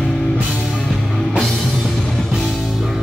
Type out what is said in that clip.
(no speech)